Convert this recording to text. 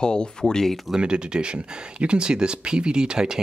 Hull 48 Limited Edition. You can see this PVD titanium.